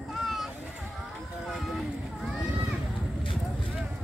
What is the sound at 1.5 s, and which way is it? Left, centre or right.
Run, centre.